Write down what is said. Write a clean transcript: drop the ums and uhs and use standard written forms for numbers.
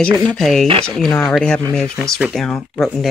Measured my page. You know, I already have my measurements written down.